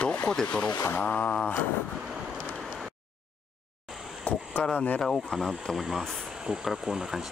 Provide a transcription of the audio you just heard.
どこで撮ろうかな。こっから狙おうかなと思います。こっからこんな感じ。